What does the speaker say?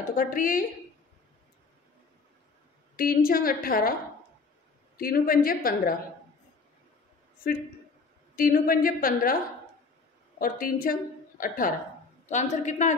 तो कट रही है ये, 3 6 18, 3 5 15, फिर 3 5 15 और 3 6 18, तो आंसर कितना आ